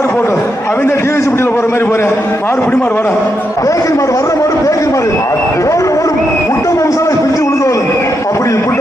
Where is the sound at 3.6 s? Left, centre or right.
Left.